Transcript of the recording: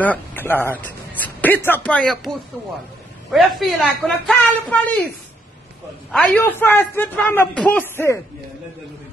Bloodclaat. Spit up on your pussy one. Where you feel like gonna call the police? Are you first spit on my pussy?